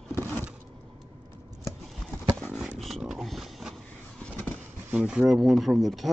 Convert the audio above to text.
Alright, so I'm going to grab one from the top.